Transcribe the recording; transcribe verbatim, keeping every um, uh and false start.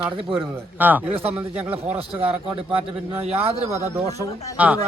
നടത്തി പോരുന്നത്. ആ. ഇവരെ സംബന്ധിച്ച് ഞങ്ങൾ ഫോറസ്റ്റുകാർക്കോ ഡിപ്പാർട്ട്മെന്റിനോ യാതൊരു വിധ ദോഷവും.